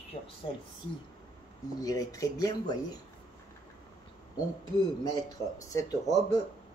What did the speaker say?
Sur celle-ci, il irait très bien, vous voyez. On peut mettre cette robe.